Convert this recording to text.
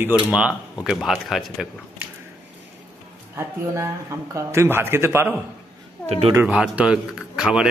ওর মা ওকে ভাত খাওয়াচ্ছে, দেখো। ভাত দিও না, হাম খাও। তুমি ভাত খেতে পারো তো? ডোডোর ভাত তো খাবারের।